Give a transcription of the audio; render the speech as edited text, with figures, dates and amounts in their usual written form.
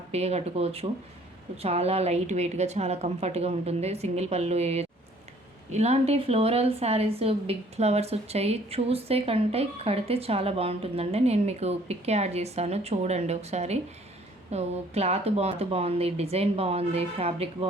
హ్యాపీగా కట్టుకోవచ్చు. చాలా లైట్ వెయిట్గా, చాలా కంఫర్ట్గా ఉంటుంది. సింగిల్ పళ్ళు. ఇలాంటి floral saris, big flowers వచ్చాయి. చూస్తే కంటే కడితే చాలా బాగుంటుందండి. నేను మీకు పిక్ యాడ్ చేస్తాను, చూడండి ఒకసారి. క్లాత్ బాగుంది, డిజైన్ బాగుంది, ఫ్యాబ్రిక్.